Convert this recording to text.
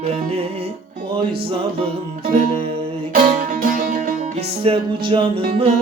Beni oy zalim felek. İste bu canımı.